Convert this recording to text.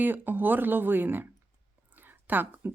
Горловини. Так,